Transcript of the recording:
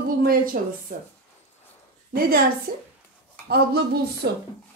Bulmaya çalışsın. Ne dersin? Abla bulsun.